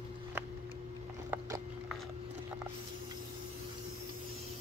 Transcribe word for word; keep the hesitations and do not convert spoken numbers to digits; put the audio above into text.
(no speech)